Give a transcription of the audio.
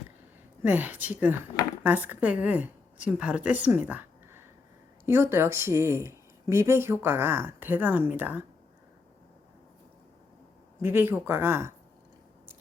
네, 지금 마스크팩을 지금 바로 뗐습니다. 이것도 역시 미백 효과가 대단합니다. 미백 효과가.